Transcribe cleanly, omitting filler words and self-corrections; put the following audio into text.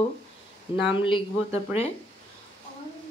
নাম লিখবো, তারপরে।